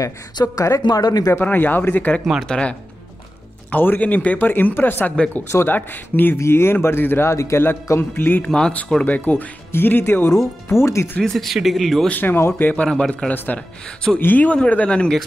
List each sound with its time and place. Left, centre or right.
0.6 s speech: left
0.8 s speech: left
1.3 s speech: left
3.7 s speech: left
8.5 s speech: centre; by 11.1 s left
11.1 s speech: centre
12.1 s speech: left; by 13.3 s centre
14.2 s speech: centre